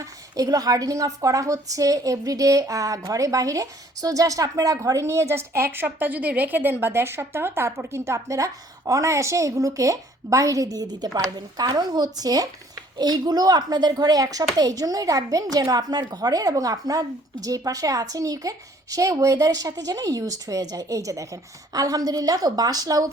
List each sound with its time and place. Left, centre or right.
0.0 s a woman's voice: right
11.3 s speech: right